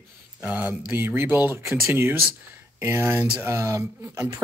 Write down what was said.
The rebuild continues, and I'm